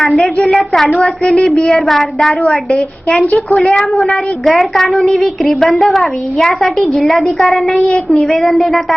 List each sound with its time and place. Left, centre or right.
0.4 s child singing: centre
3.2 s a woman's voice: centre